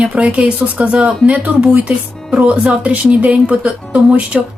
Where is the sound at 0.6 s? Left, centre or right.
Right.